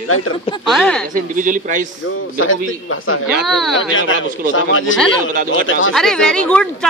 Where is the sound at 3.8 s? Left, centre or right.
Left.